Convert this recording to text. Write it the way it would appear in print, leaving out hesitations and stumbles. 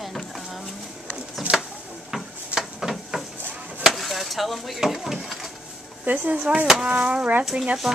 And you gotta tell them what you're doing. This is my mom wrapping up a